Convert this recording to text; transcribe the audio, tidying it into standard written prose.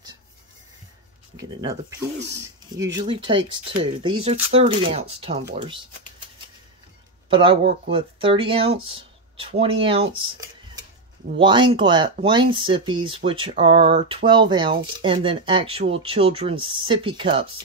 Get another piece. Usually takes two. These are 30-ounce tumblers. But I work with 30-ounce, 20-ounce wine sippies, which are 12-ounce, and then actual children's sippy cups.